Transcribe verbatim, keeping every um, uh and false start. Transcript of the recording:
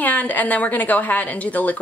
Hand, and then we're gonna go ahead and do the liquid.